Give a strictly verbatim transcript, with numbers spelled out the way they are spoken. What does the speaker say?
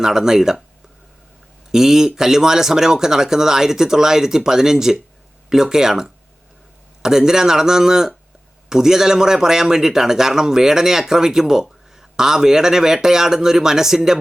നടന്ന ഇടം. ഈ കല്ലുമാല സമരമൊക്കെ നടക്കുന്നത് ആയിരത്തി തൊള്ളായിരത്തി പതിനഞ്ചിലൊക്കെയാണ്. അതെന്തിനാ നടന്നതെന്ന് പുതിയ തലമുറയെ പറയാൻ വേണ്ടിയിട്ടാണ്. കാരണം വേടനെ ആക്രമിക്കുമ്പോൾ ആ വേടനെ വേട്ടയാടുന്നൊരു മനസ്സിന്റെ.